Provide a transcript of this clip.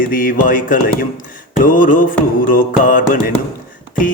வாய்க்களையும் chlorofluoro carbon எனும்.